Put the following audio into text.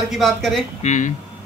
की बात करें।